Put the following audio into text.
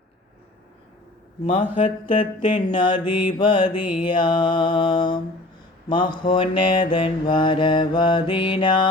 മഹത്വത്തിനധിപതിയാം മഹോന്നതൻ വരവതിനാ.